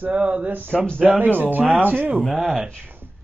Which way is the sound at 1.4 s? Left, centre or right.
Right.